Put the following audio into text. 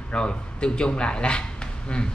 Rồi tự chung lại là.